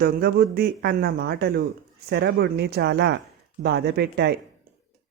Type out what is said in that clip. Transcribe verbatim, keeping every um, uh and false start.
దొంగబుద్ధి అన్న మాటలు శరభుణ్ణి చాలా బాధపెట్టాయి.